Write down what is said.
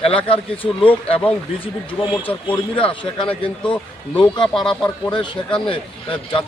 এলাকার কিছু লোক এবং বিজেপির যুব মোর্চার কর্মীরা সেখানে কিন্তু নৌকা পারাপার করে সেখানে।